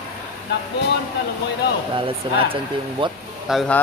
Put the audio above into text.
14ទៅ1ដូ បាទលើសេវាចេញពីវុតទៅហើយ។